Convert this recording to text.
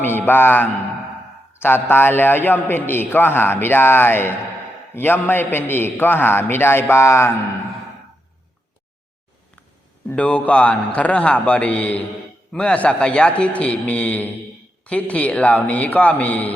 มีบ้าง สัตว์ตายแล้วย่อมเป็นอีกก็หาไม่ได้ ย่อมไม่เป็นอีกก็หาไม่ได้บ้าง ดูก่อนคฤหบดี เมื่อสักกายทิฏฐิมี ทิฏฐิเหล่านี้ก็มี